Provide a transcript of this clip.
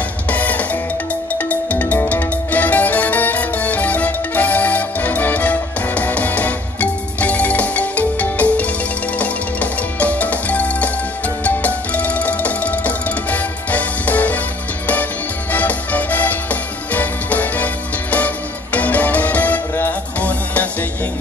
รักคุณนะเสียยิ่ง